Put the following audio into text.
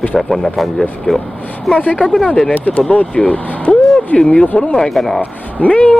したらこんな感じですけど、まあせっかくなんでね、ちょっと道中見るほどもないかな。メイン。